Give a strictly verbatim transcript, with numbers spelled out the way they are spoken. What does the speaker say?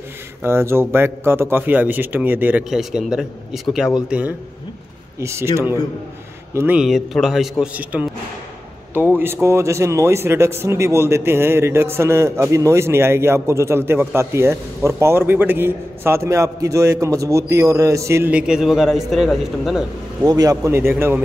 जो बैक का तो काफ़ी हैवी सिस्टम ये दे रखा है इसके अंदर। इसको क्या बोलते हैं इस सिस्टम को? ये नहीं, ये थोड़ा है इसको सिस्टम, तो इसको जैसे नॉइस रिडक्शन भी बोल देते हैं। रिडक्शन अभी नॉइस नहीं आएगी आपको जो चलते वक्त आती है, और पावर भी बढ़ गई, साथ में आपकी जो एक मजबूती और सील लीकेज वगैरह इस तरह का सिस्टम था ना, वो भी आपको नहीं देखने को मिलेगा।